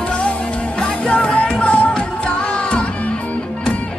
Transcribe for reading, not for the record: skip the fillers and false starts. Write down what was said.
Like a rainbow in the dark.